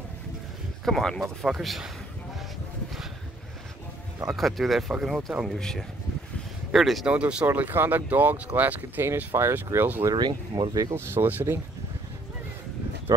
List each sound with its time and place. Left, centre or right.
0.8 s speech: centre
4.4 s speech: centre
5.5 s speech: centre
7.1 s speech: centre
7.4 s speech: right
9.0 s speech: right
10.1 s speech: right
11.0 s speech: right